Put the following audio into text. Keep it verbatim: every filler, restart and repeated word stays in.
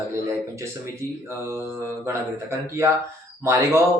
लागलेले आहे पंचायत समिती अ, गणाकरिता, कारण की या मालेगाव.